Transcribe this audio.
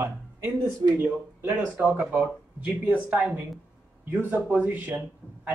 In this video, let us talk about GPS timing, user position, and